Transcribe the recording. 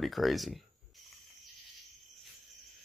Pretty crazy.